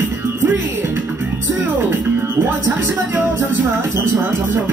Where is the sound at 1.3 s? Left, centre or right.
Right.